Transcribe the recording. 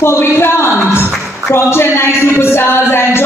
For Vikrant from Chennai Superstars and